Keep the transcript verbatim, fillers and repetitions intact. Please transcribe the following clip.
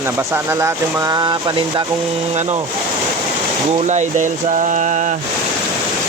Nabasa na lahat yung mga paninda kong ano, gulay dahil sa.